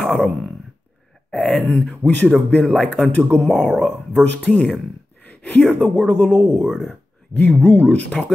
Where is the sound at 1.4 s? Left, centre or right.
Centre.